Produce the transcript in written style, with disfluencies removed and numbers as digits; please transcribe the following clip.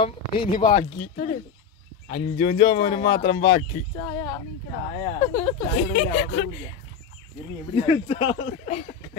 ഇനി ബാക്കി അഞ്ചും ജോമോനും മാത്രം ബാക്കി.